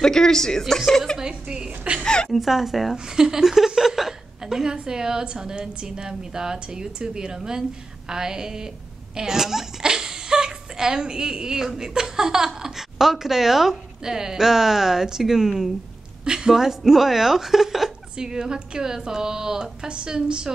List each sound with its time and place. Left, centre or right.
0.0 s a woman's voice: centre
1.1 s a woman's voice: centre
2.0 s a woman's voice: centre
2.3 s a woman's voice: centre